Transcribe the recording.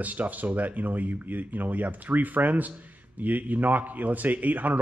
Stuff so that, you know, you have three friends, you knock, let's say $800.